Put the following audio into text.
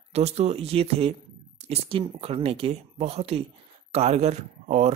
दोस्तों, ये थे स्किन उखड़ने के बहुत ही कारगर और।